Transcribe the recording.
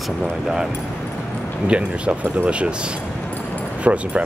Something like that. And getting yourself a delicious frozen.